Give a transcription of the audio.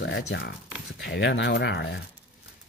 这也加，这开源哪有这样的？